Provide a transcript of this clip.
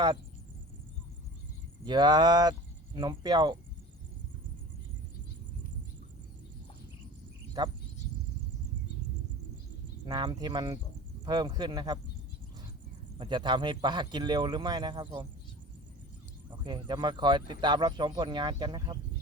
เหยื่อนมเปรี้ยว กับ น้ำที่มันเพิ่มขึ้นนะครับ มันจะทำให้ปลากินเร็วหรือไม่นะครับผม โอเค เดี๋ยวมาคอยติดตามรับชมผลงานกันนะครับ